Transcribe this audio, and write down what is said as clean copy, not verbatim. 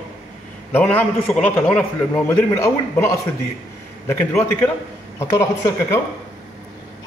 لو أنا هعمل دي شوكولاتة، لو أنا لو مقادير من الأول بنقص في الدقيق، لكن دلوقتي كده هضطر أحط شوية كاكاو.